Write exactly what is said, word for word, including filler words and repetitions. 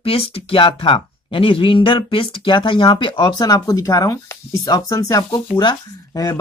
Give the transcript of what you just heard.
Paste क्या था, यानी रिंडर पेस्ट क्या था। यहाँ पे ऑप्शन आपको दिखा रहा हूं, इस ऑप्शन से आपको पूरा।